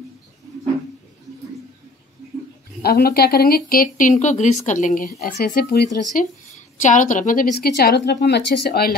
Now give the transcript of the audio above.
अब हम लोग क्या करेंगे, केक टिन को ग्रीस कर लेंगे ऐसे ऐसे पूरी तरह से चारों तरफ, मतलब इसके चारों तरफ हम अच्छे से ऑयल।